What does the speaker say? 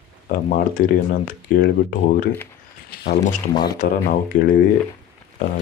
ಮಾಡ್ತೀರಿ ಏನಂತ ಕೇಳಿಬಿಟ್ಟು ಹೋಗ್ರಿ. ಆಲ್ಮೋಸ್ಟ್ ಮಾಡ್ತಾರೆ, ನಾವು ಕೇಳೀವಿ.